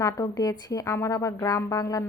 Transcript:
নাটক দিয়েছি। আমার আবার গ্রাম বাংলার।